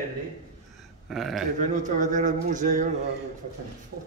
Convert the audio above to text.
Che è venuto a vedere al museo, allora abbiamo fatto una foto.